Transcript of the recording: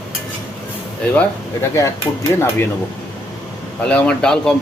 এবার এটাকে এক ফুট দিয়ে নামিয়ে নেবো, তাহলে আমার ডাল কম।